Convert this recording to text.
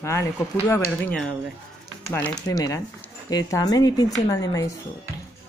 Bale, kopuruak berdina daude. Bale, primeran. Eta hemen ipintzen baldin badizut.